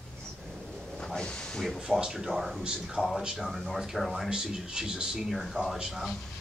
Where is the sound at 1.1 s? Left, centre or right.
Centre.